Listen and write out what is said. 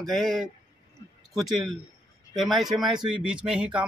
गए, कुछ पैमाइश वैमाइश हुई, बीच में ही काम।